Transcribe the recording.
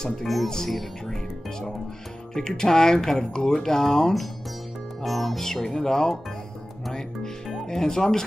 Something you would see in a dream. So take your time, kind of glue it down, straighten it out, right? And so I'm just